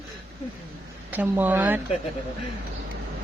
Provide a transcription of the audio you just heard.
Kamot.